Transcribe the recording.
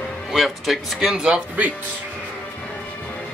We have to take the skins off the beets.